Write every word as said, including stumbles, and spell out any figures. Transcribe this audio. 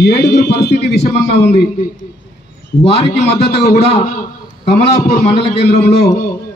ఏడుగురు పరిస్థితి విషమంగా ఉంది. వారికి మద్దతుగా కూడా కమలాపూర్ మండల కేంద్రంలో.